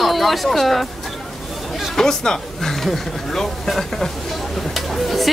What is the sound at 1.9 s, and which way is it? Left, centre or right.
A woman's voice, centre.